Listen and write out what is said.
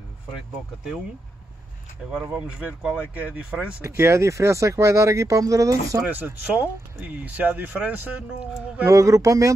Freio de boca T1. Agora vamos ver qual é que é a diferença. Aqui é a diferença que vai dar aqui para o moderador de som. Diferença de som e se há diferença no lugar. No agrupamento.